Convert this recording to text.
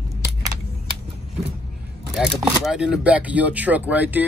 That could be right in the back of your truck right there.